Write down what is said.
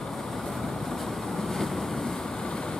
(no speech)